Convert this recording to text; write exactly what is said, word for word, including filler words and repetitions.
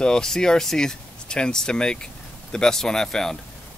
So C R C tends to make the best one I found.